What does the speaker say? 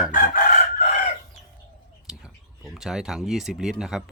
ครับ นี่ครับผมใช้ถัง 20 ลิตรนะครับ